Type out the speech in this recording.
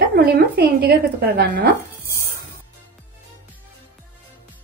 මුලින්ම සීනි ටික එකතු කරගන්නවා.